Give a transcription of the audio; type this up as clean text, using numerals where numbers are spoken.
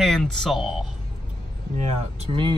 Handsaw. Yeah, to me,